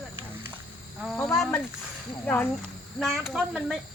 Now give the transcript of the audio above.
เพราะว่ามัน น้ำต้นมันไม่